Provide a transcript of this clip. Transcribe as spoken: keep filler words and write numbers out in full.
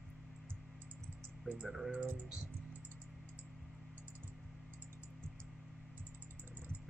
Bring that around. And like